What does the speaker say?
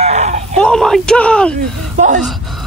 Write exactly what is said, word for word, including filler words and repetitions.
Oh my god!